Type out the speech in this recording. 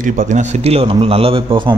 பார்த்தீங்கன்னா சிட்டியில் நம்ம நல்லாவே பெர்ஃபார்ம்.